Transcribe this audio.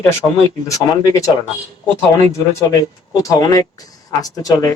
সময় কিন্তু সমান বেগে চলে না, কোথাও অনেক জোরে চলে, কোথাও অনেক আস্তে চলে।